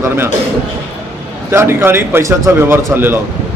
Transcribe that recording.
दरम्यान त्या ठिकाणी पैशाचा व्यवहार चाललेला होता.